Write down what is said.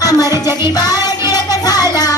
अमर जगी बाळ टिळक झाला.